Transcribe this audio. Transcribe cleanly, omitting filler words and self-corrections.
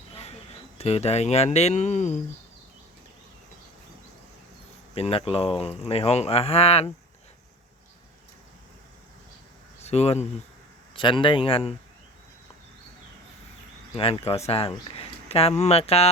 เธอได้งานเด่น เป็นนักร้องในห้องอาหาร ส่วนฉันได้งานก่อสร้าง กรรมก